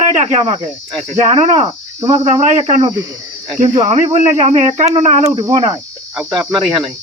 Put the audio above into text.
ডাকে আমাকে যে আনো না, তোমাকে তো আমরাই 51 দিব। কিন্তু আমি বললাম যে আমি 51 না হলে উঠবো না। ওটা আপনার ইহা নাই।